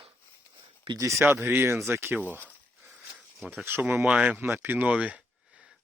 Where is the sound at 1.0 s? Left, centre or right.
Right.